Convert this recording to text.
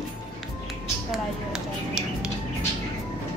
कढ़ाई और अचार।